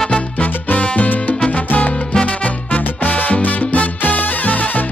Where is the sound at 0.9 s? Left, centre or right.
Left.